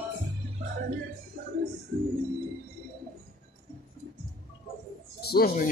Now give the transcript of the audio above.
Сложно.